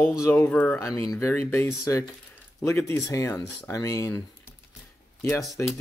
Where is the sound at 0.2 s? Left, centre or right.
Centre.